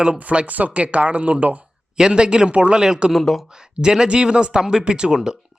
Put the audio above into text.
ഫ്ലെക്സൊക്കെ കാണുന്നുണ്ടോ? എന്തെങ്കിലും പൊള്ളലേൽക്കുന്നുണ്ടോ? ജനജീവിതം സ്തംഭിപ്പിച്ചുകൊണ്ട്.